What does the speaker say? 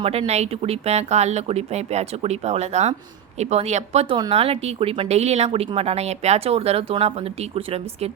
மாட்டேன். நைட்டு குடிப்பேன், காலைல குடிப்பேன், எப்போயாச்சும் குடிப்பேன், அவ்வளோதான். இப்போ வந்து எப்போ தோணினாலும் டீ குடிப்பேன். டெய்லியெலாம் குடிக்க மாட்டேன். ஆனால் எப்போயாச்சும் ஒரு தடவை தோணா அப்போ வந்து டீ குடிச்சிடுவேன் பிஸ்கெட்.